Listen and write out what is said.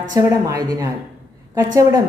കച്ചവടമായതിനാൽ കച്ചവടം.